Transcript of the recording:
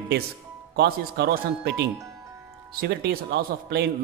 Disc. Cause is corrosion pitting. Severity is loss of plane.